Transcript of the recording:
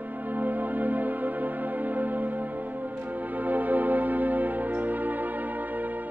(no speech)